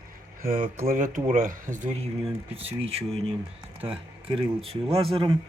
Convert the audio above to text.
Клавіатура з дворівневим підсвічуванням та кирилицею лазером.